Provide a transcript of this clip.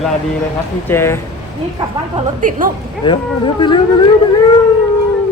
ลาดีเลยครับพี่เจ นี่กลับบ้านก่อนรถติดลูก เร็วเร็วไปเร็วไปเร็วไปเร็ว。